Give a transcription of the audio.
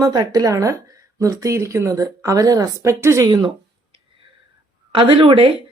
തട്ടിലാണ് നിർത്തിയിരിക്കുന്നത്. അവരെ റെസ്പെക്റ്റ് ചെയ്യുന്നു. അതിലൂടെ.